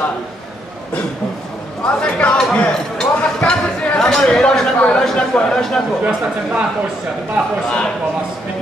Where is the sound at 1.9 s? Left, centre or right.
Centre.